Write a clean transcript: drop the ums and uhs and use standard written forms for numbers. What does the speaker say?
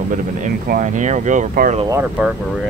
A bit of an incline here. We'll go over part of the water park where we